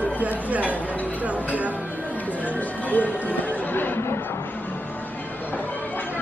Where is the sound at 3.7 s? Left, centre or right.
Left.